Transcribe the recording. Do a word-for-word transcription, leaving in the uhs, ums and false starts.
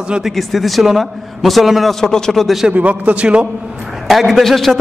রাজনৈতিক স্থিতি ছিল না, মুসলমানরা ছোট ছোট দেশে বিভক্ত ছিল, এক দেশের সাথে।